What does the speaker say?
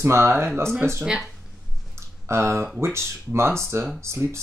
My last question. Yeah. Which monster sleeps